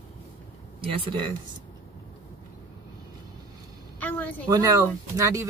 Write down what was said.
Yes, it is. I'm gonna say. Well, no, not even.